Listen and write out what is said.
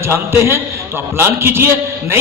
जानते हैं तो आप प्लान कीजिए, नहीं।